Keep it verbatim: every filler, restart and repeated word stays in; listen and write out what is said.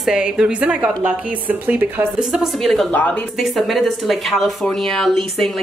Say the reason I got lucky is simply because this is supposed to be like a lobby. They submitted this to like California leasing, like.